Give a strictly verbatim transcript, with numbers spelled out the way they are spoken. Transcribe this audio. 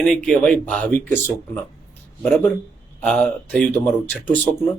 એને કહેવાય ભાવિક સ્વપ્ન, બરાબર? આ થયું તમારું છઠ્ઠું સ્વપ્ન.